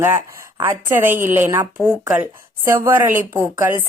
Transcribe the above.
அச்சதை இல்லைன்னா பூக்கள், செவ்வரளி பூக்கள்,